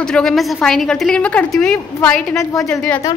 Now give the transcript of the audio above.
सोच रहे होगे मैं सफाई नहीं करती, लेकिन मैं करती हुई वाइट है ना बहुत जल्दी हो जाता है। और